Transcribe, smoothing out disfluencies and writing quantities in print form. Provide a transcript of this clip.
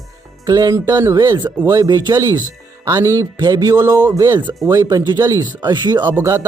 क्लेंटन Wales वय 42 आणि फॅबिओलो Wales वय 45 अशी अपघातात.